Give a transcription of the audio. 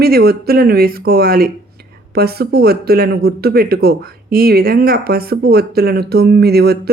ఒత్తులను వేసుకోవాలి. పసుపు ఒత్తులను గుర్తుపెట్టుకో. ఈ విధంగా పసుపు ఒత్తులను 9 ఒత్తులు.